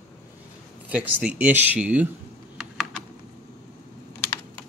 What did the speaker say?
Fix the issue.